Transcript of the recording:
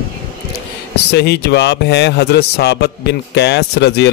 सही जवाब है हज़रत साबित बिन कैस रज़ी।